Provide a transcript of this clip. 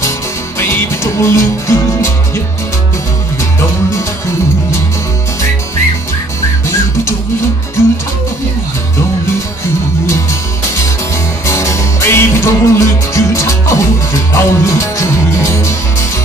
Baby, don't look good, yeah, you don't look good. Baby, don't look good, you don't look good. Baby, don't look good, you don't look good.